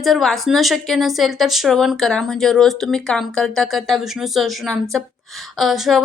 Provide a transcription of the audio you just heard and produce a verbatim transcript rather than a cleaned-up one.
जर वाचणं शक्य नसेल तर श्रवण करा. म्हणजे रोज तुम्ही काम करता करता विष्णू सहस्रनामचं श्रवण.